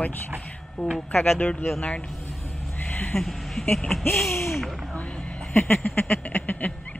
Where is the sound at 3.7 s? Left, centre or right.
Centre.